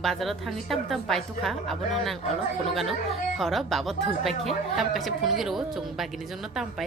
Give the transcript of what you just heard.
Bazaro thangwi tam tam paitukha, abono nang olo phunukgano horo babo thwi paikhe. Tamo kaisa phunugwi rwo chwng bagini jongno tam pai.